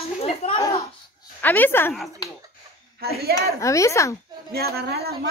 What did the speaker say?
Avisan. Javier. Avisan. Me agarré la mano.